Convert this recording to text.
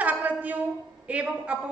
आकृतियों एवं।